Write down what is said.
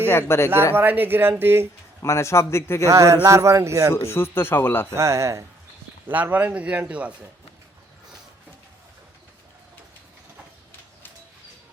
একবারে লার বাড়াইনি গ্যারান্টি। মানে সব দিক থেকে গরু হ্যাঁ, লার বাড়াইনি guarantee। সুস্থ সবল আছে। হ্যাঁ হ্যাঁ, লার বাড়াইনি গ্যারান্টিও আছে।